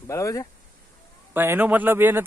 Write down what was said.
બરાબર છે? પણ એનો મતલબ એ નથી.